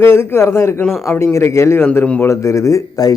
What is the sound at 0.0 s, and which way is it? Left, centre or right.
Speech, left.